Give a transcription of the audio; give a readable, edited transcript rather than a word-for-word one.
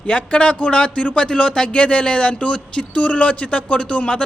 ఎక్కడా కూడా తిరుపతిలో తగ్గేదే లేదంటూ చిత్తూరులో చితక్కొడుతూ.